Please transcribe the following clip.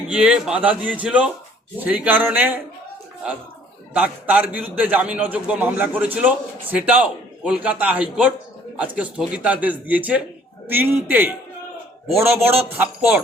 গিয়ে বাধা দিয়েছিল, সেই কারণে তার বিরুদ্ধে জামিন অযোগ্য মামলা করেছিল, সেটাও কলকাতা হাইকোর্ট আজকে স্থগিতাদেশ দিয়েছে। তিনটে বড় বড় থাপ্পড়।